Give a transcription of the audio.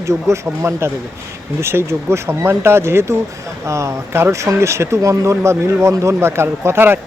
যোগ্য সম্মানটা দেবে। কিন্তু সেই যোগ্য সম্মানটা যেহেতু কারোর সঙ্গে সেতুবন্ধন বা মিলবন্ধন বা কারোর কথা রাখতে।